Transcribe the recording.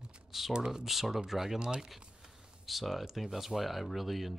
sort of dragon-like. So I think that's why I really